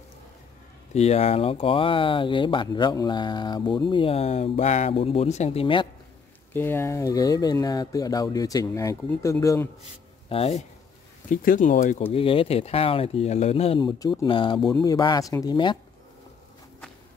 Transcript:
Thì nó có ghế bản rộng là 43 44 cm. Cái ghế bên tựa đầu điều chỉnh này cũng tương đương. Đấy. Kích thước ngồi của cái ghế thể thao này thì lớn hơn một chút là 43 cm.